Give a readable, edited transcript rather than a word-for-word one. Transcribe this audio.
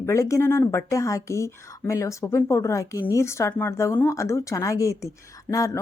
ಬೆಳಗ್ಗೆನ ನಾನು ಬಟ್ಟೆ ಹಾಕಿ ಆಮೇಲೆ ಸೋಪಿನ ಪೌಡ್ರ್ ಹಾಕಿ ನೀರು ಸ್ಟಾರ್ಟ್ ಮಾಡಿದಾಗೂ ಅದು ಚೆನ್ನಾಗೇ ಐತಿ. ನಾ.